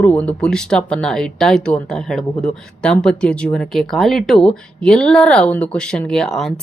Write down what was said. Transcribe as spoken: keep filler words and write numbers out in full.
ಒಂದು ಪುಲಿ ಸ್ಟಾಪ್ ಅನ್ನ ಇಟ್ಟಾಯ್ತು ಅಂತ ಹೇಳಬಹುದು. ದಾಂಪತ್ಯ ಜೀವನಕ್ಕೆ ಕಾಲಿಟ್ಟು ಎಲ್ಲರ ಒಂದು ಕ್ವಶನ್ಗೆ ಆನ್ಸರ್.